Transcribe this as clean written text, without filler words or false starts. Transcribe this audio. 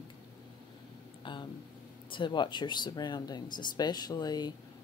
To watch your surroundings, especially.